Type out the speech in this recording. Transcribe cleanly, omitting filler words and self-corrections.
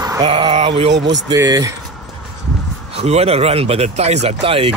We're almost there. We want to run, but the thighs are dying.